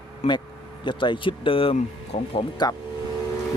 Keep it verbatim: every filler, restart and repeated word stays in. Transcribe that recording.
แม็กจะใส่ชุดเดิมของผมกับ